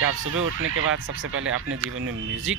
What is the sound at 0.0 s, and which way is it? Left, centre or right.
Speech, right.